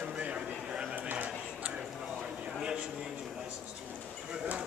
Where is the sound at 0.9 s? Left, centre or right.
Right.